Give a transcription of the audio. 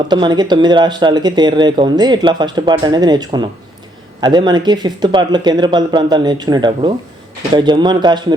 మొత్తం మనకి 9 రాష్ట్రాలకి తీరరేఖ ఉంది. ఇట్లా ఫస్ట్ పార్ట్ అనేది నేర్చుకున్నాం. అదే మనకి ఫిఫ్త్ పార్ట్లో కేంద్రపాలిత ప్రాంతాలు నేర్చుకునేటప్పుడు ఇక్కడ జమ్మూ అండ్ కాశ్మీర్.